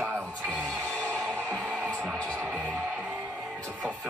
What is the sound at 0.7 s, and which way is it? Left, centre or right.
Music, left.